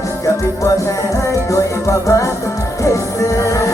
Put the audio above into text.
จะเป็นตัวแทนให้ด้วยความรักที่ซื้อ